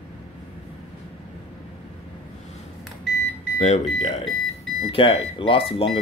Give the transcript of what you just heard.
There we go. Okay, it lasted longer